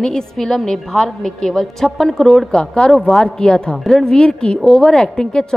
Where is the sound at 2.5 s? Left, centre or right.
Centre.